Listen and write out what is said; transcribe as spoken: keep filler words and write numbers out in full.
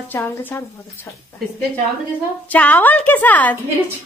चावल के साथ बहुत अच्छा लगता है। इसके चावल के साथ? चावल के साथ।